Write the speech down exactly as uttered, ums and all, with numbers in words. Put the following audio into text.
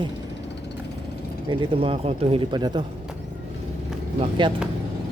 May dito mga kontong helipad na to. Makyat.